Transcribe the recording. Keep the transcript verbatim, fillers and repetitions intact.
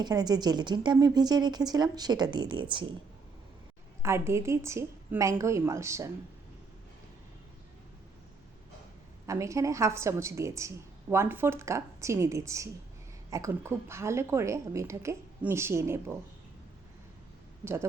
এখানে যে জেলেটিনটা আমি ভিজিয়ে রেখেছিলাম সেটা দিয়ে দিয়েছি, আর দিয়ে দিয়েছি ম্যাঙ্গো ইমালশন। আমি এখানে হাফ চামচ দিয়েছি, one fourth cup চিনি দিচ্ছি। এখন খুব ভালো করে আমি এটাকে মিশিয়ে নেব। যত।